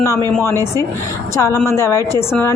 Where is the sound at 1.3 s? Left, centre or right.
Centre.